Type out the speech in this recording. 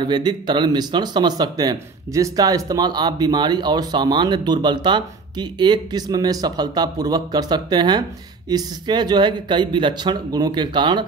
आयुर्वेदिक तरल मिश्रण समझ सकते हैं, जिसका इस्तेमाल आप बीमारी और सामान्य दुर्बलता की एक किस्म में सफलतापूर्वक कर सकते हैं। इसके जो है कि कई विलक्षण गुणों के कारण।